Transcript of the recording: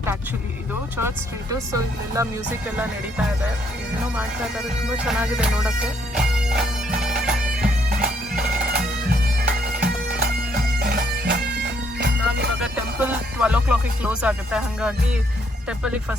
Actually ಇದು church street. So ಇಲ್ಲೆಲ್ಲ music ಎಲ್ಲ ನಡೀತಾ ಇದೆ, ಏನೇನೋ ಮಾಡ್ತಾ ಇದ್ದಾರೆ. ತುಂಬ ಚೆನ್ನಾಗಿದೆ ನೋಡೋಕ್ಕೆ. ನಾವಿವಾಗ ಟೆಂಪಲ್ 12 ಓ ಕ್ಲಾಕಿಗೆ ಕ್ಲೋಸ್ ಆಗುತ್ತೆ, ಹಾಗಾಗಿ ಟೆಂಪಲಿಗೆ ಫಸ್ಟ್.